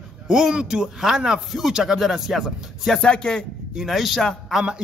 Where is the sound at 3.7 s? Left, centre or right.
Centre.